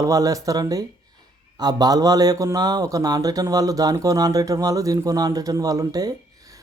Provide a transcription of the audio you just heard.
Wall వేస్తారండి. ఆ ball wall వేయకున్నా ఒక నాన్ రిటర్న్ వాళ్ళు, దానికో నాన్ రిటర్న్ వాళ్ళు, దీనికో నాన్ రిటర్న్ వాళ్ళు ఉంటే.